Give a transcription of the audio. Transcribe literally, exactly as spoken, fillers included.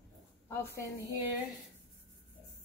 Off in here.